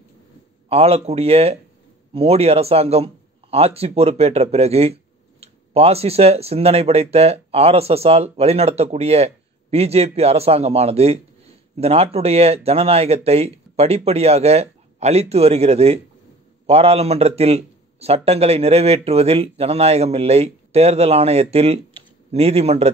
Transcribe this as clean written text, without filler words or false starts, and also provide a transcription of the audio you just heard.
ஆளக்கூடிய மோடி அரசாங்கம் ஆட்சி பொறுப்பேற்ற பிறகு பாசிச சிந்தனை படைத்த RSSால் வழிநடத்தக்கூடிய பிஜேபி அரசாங்கமானது இந்த நாட்டுடைய ஜனநாயகத்தை படிப்படியாக அழித்து வருகிறது. பாராளுமன்றத்தில் சட்டங்களை நிறைவேற்றுவதில் ஜனநாயகம் இல்லை. தேர்தல் ஆணையத்தில், நீதிமன்ற.